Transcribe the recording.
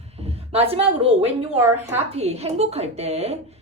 마지막으로 when you are happy, 행복할 때.